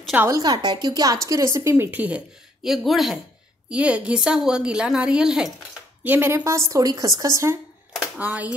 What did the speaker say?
चावल का आटा है क्योंकि आज की रेसिपी मीठी है। ये गुड़ है, ये घिसा हुआ गीला नारियल है, ये मेरे पास थोड़ी खसखस है।